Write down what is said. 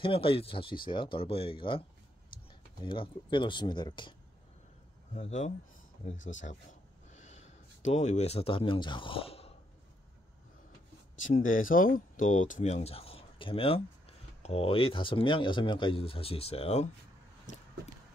3명까지도 잘 수 있어요. 넓어요, 여기가. 여기가 꽤 넓습니다. 이렇게. 그래서 여기서 자고, 또 여기에서도 한 명 자고, 침대에서 또 2명 자고, 이렇게 하면 거의 5명, 6명까지도 잘 수 있어요.